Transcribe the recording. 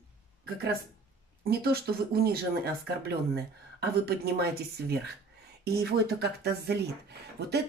Как раз не то, что вы унижены, оскорбленные, а вы поднимаетесь вверх. И его это как-то злит. Вот это.